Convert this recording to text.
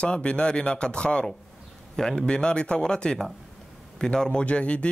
بنارنا قد خاروا، يعني بنار ثورتنا، بنار مجاهدين.